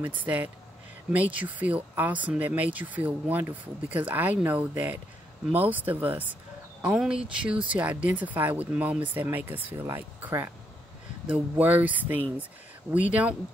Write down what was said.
That made you feel awesome, that made you feel wonderful, because I know that most of us only choose to identify with moments that make us feel like crap. The worst things. We don't